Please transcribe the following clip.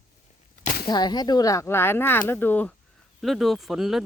ถ่ายให้ดูหลากหลายหน้าฤดูฝนฤ